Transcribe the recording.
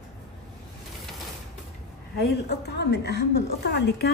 هاي القطعة من أهم القطع اللي كان.